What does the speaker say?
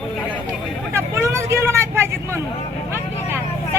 कुठं पळूनच गेलो नाही पाहिजेत म्हणून.